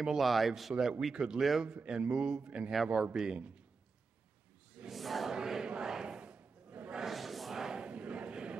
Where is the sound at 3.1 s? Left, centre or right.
Centre.